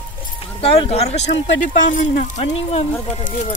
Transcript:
तपाईँ घरको सम्पत्ति पाउनुहुन्न भन्ने मम्मी। घरबाट।